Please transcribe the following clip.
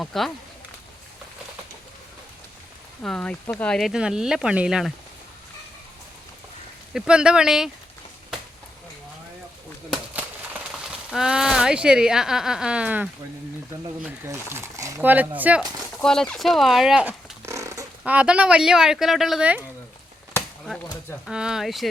നോക്കാം. ആ, ഇപ്പോൾ കാര്യമായിട്ട് നല്ല പണിയിലാണ്. ഇപ്പം എന്താ പണി? ആ, അത് ശരി. ആ ആ ആ ആ കൊലച്ച കൊലച്ച വാഴ. ആ, അതാണോ വലിയ വാഴക്കൊല അവിടെ ഉള്ളത്? ആ, അത് ശരി.